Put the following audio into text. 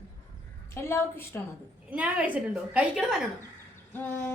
എല്ലാവർക്കും ഇഷ്ടമാണത്. ഞാൻ കഴിച്ചിട്ടുണ്ടോ? കഴിക്കണ സാധനമാണോ?